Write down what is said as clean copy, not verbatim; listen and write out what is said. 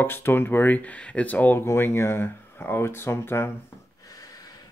Don't worry, it's all going out sometime.